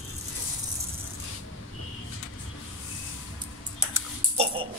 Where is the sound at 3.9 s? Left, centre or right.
Centre.